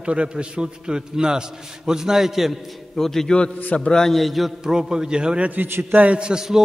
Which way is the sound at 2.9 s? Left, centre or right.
Centre.